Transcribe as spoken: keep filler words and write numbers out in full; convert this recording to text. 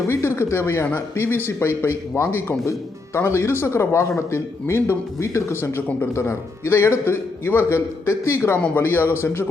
வீட்டிற்கு தேவையான பிவிசி பைப்பை வாங்கிக் கொண்டு தனது இருசக்கர வாகனத்தில் மீண்டும் வீட்டிற்கு சென்று கொண்டிருந்தனர். இதையடுத்து இவர்கள் தெத்தி கிராமம் வழியாக சென்று.